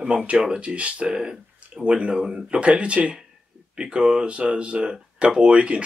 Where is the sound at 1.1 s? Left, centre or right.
Centre.